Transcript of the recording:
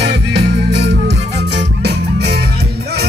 You. I love.